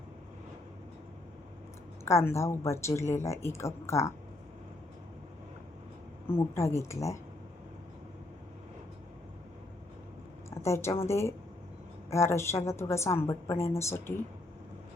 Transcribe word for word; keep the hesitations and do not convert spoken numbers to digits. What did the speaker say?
कांदा उभा चिरलेला एक अख्खा मोठा घेतला आहे. आता ह्याच्यामध्ये ह्या रश्श्याला थोडासा आंबटपणा येण्यासाठी.